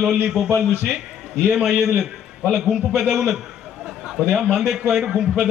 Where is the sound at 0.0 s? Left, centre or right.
Centre.